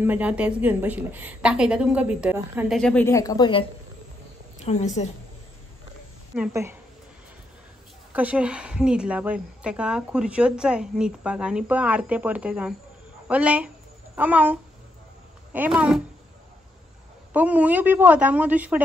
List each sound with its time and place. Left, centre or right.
0.0 s speech: centre
4.6 s a woman's voice: left
6.3 s a woman's voice: centre
8.1 s speech: centre
17.3 s speech: centre